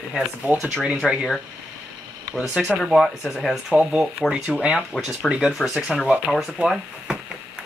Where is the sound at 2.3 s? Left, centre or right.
Centre.